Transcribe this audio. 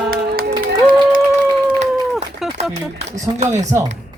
그 성경에서.